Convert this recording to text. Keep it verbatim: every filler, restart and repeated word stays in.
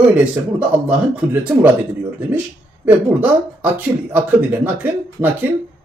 Öyleyse burada Allah'ın kudreti murad ediliyor demiş. Ve burada akil, akıl ile nakil, nakil.